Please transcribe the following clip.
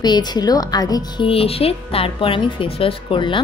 পেয়েছিল, আগে খেয়ে এসে তারপর আমি ফেস ওয়াশ করলাম।